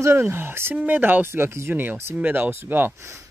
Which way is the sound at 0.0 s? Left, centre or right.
Right.